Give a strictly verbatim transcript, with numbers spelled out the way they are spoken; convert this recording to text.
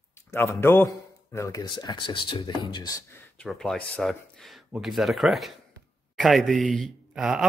the oven door, and that'll get us access to the hinges to replace. So we'll give that a crack. Okay, the uh,